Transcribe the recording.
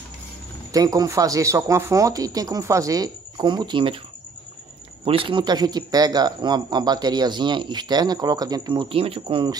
Tem como fazer só com a fonte e tem como fazer com o multímetro. Por isso que muita gente pega uma bateriazinha externa, coloca dentro do multímetro com um